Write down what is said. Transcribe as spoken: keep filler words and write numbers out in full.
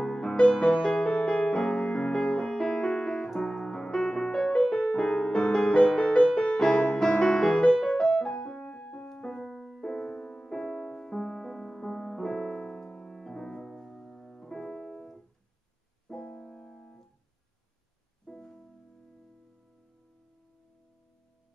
(no speech)